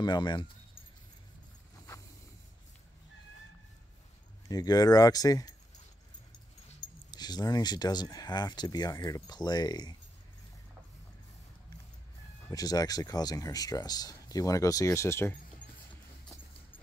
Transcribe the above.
Mailman. You good, Roxy? She's learning she doesn't have to be out here to play, which is actually causing her stress. Do you want to go see your sister?